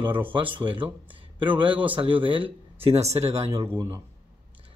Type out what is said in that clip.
Lo arrojó al suelo, pero luego salió de él sin hacerle daño alguno.